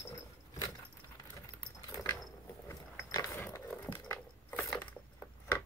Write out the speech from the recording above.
(no speech)